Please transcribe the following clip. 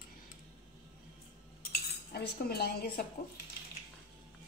अब इसको मिलाएंगे सबको।